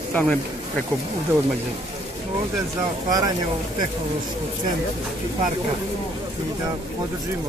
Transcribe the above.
Tamo je preko puta odmah. Ovde za otvaranje ovog tehnološkog centra, parka i da podržimo.